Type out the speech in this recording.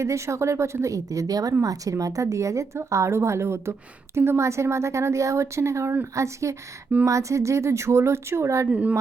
এদের সকলের পছন্দ। এতে যদি আবার মাছের মাথা দেওয়া যেত আরও ভালো হতো, কিন্তু মাছের মাথা কেন দেওয়া হচ্ছে না, কারণ আজকে মাছের যেহেতু ঝোল হচ্ছে, ওরা আর।